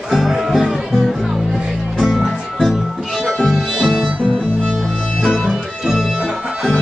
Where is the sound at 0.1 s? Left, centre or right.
Centre.